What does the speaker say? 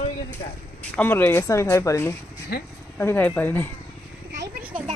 আমার রয়ে গেছে, আমি খাই পারিনি, আমি খাই পারিনি।